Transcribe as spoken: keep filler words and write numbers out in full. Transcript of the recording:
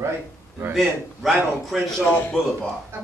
Right? And Right. then right on Crenshaw Boulevard.